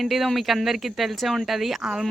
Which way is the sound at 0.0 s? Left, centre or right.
Centre.